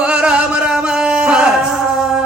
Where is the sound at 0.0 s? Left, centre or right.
Right.